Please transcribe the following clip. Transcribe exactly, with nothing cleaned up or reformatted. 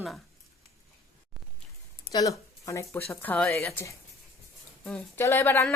না। চলো, অনেক প্রসাদ খাওয়া হয়ে গেছে। হুম, চলো এবার রান্না।